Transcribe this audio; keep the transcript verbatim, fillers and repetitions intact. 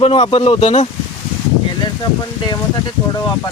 पण वापरलं होतं ना? गेल्याचं पण डेमोसाठी थोडं वापर.